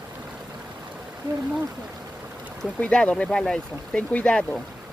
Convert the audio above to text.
Qué hermoso. Ten cuidado, resbala eso. Ten cuidado.